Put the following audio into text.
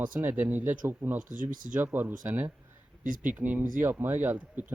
Nedeniyle çok bunaltıcı bir sıcak var bu sene. Biz pikniğimizi yapmaya geldik. Bütün